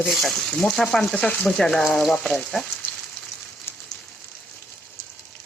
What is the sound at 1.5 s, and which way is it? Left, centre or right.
Speech, centre.